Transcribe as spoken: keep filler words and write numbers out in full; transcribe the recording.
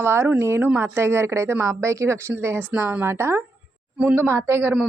వారు, నేను, మా అత్తయ్య గారు ఇక్కడైతే మా అబ్బాయికి అక్షింతలు వేస్తున్నాం అనమాట. ముందు మా అత్తయ్య గారు.